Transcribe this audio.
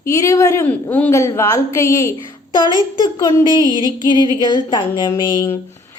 இருவரும் உங்கள் வாழ்க்கையை தொலைத்து கொண்டே இருக்கிறீர்கள் தங்கமே.